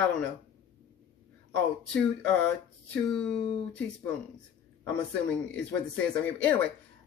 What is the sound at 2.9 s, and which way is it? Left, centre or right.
Speech, centre.